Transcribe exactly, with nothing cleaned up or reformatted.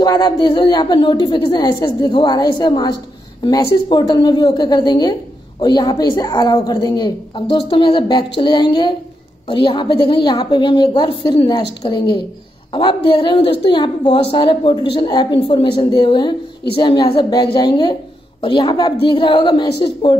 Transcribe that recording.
बाद आप देख सकते हो यहाँ पर नोटिफिकेशन एसेस देखो आ रहा है, इसे master message portal में भी ओके कर देंगे और यहाँ पे इसे अलाउ कर देंगे। अब दोस्तों हम यहाँ से बैक चले जाएंगे और यहाँ पे देख रहे हैं यहाँ पे भी हम एक बार फिर नेक्स्ट करेंगे। अब आप देख रहे हो दोस्तों यहाँ पे बहुत सारे पोर्टलेशन ऐप इन्फॉर्मेशन दिए हुए हैं, इसे हम यहाँ से बैक जाएंगे और यहाँ पे आप देख रहे होगा मैसेज पोर्टल।